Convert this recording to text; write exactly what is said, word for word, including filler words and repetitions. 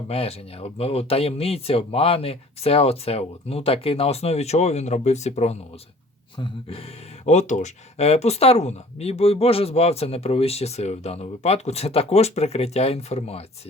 Обмеження, об- таємниці, обмани, все оце от. Ну, таки на основі чого він робив ці прогнози. Отож, е, пуста руна. І бо- і Боже збав, це не про вищі сили в даному випадку, це також прикриття інформації.